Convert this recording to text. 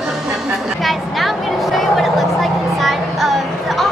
Guys, now I'm going to show you what it looks like inside of the